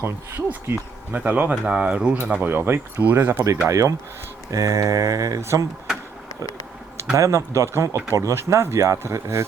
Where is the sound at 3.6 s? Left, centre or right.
Right.